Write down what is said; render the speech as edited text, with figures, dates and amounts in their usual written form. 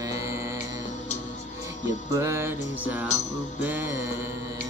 Your burdens I will bear.